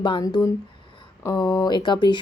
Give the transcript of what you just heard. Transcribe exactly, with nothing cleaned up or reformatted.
बांधून एका पिशवीत.